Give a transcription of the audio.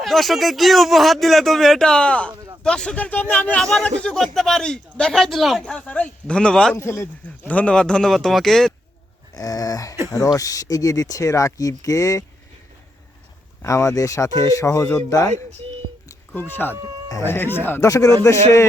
দর্শককে কি উপহার দিলে তুমি এটা? দর্শকের জন্য আমি আবারও কিছু করতে পারি, দেখাই দিলাম। ধন্যবাদ, ধন্যবাদ, ধন্যবাদ তোমাকে। রস এগিয়ে দিচ্ছে রাকিবকে, আমাদের সাথে সহযোদ্ধা। খুব স্বাদ। দর্শকের উদ্দেশ্যে।